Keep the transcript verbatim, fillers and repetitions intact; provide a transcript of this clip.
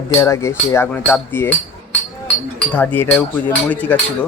দেওয়ার আগে সে আগুনে তাপ দিয়ে ধার দিয়ে এটার উপরে যে মরীচিকা ছিল।